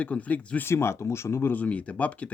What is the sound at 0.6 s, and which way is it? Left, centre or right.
Speech, left.